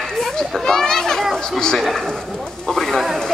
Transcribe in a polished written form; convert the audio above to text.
Přijďte tam, tam zkusit. Dobrý den.